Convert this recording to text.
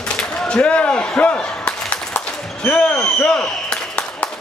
Чехов! Чехов!